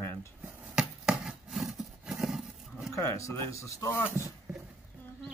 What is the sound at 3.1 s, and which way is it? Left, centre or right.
Speech, left.